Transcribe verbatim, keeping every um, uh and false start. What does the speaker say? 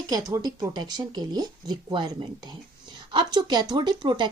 Cathodic protection के लिए requirement है। अब जो कैथोडिक प्रोटेक्शन।